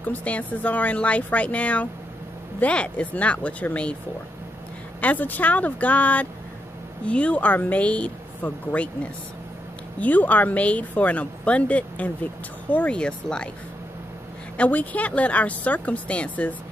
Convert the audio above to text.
Circumstances are in life right now, that is not what you're made for. As a child of God, you are made for greatness. You are made for an abundant and victorious life. And we can't let our circumstances